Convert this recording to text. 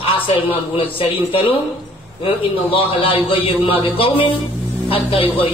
Asal mambu na edsalin tanu, innallaha la yughayyiru ma biqaumin hatta yughayyiru.